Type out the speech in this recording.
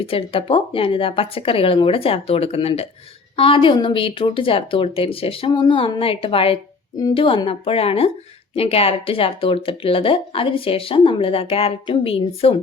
ച്ചെടുത്തപ്പോൾ ഞാനിതാ പച്ചക്കറികളും കൂടെ ചേർത്ത് കൊടുക്കുന്നുണ്ട്. ആദ്യം ഒന്ന് ബീട്രൂട്ട് ചേർത്ത് കൊടുത്തതിന് ശേഷം ഒന്ന് നന്നായിട്ട് വഴണ്ട് വന്നപ്പോഴാണ് ഞാൻ ക്യാരറ്റ് ചേർത്ത് കൊടുത്തിട്ടുള്ളത്. അതിനുശേഷം നമ്മളിതാ ക്യാരറ്റും ബീൻസും.